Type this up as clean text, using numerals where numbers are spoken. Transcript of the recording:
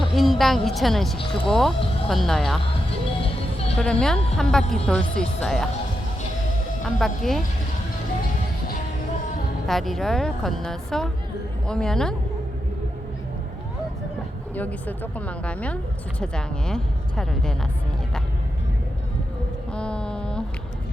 인당 2,000원씩 주고 건너요. 그러면 한 바퀴 돌 수 있어요. 한 바퀴 다리를 건너서 오면은 여기서 조금만 가면 주차장에 차를 대놨습니다.